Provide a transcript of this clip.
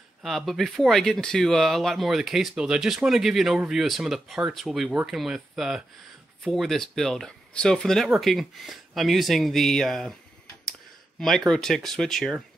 But before I get into a lot more of the case build, I just want to give you an overview of some of the parts we'll be working with for this build. So for the networking, I'm using the MikroTik switch here.